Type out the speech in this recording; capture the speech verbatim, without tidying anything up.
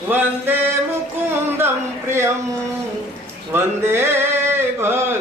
વંદે મુકુંદમ Priyam વંદે.